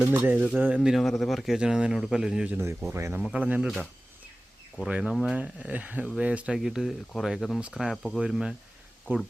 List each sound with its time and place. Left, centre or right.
0.0 s speech: centre
0.8 s speech: centre
2.9 s speech: right
3.3 s speech: centre
4.9 s speech: centre
5.4 s speech: centre
9.1 s speech: right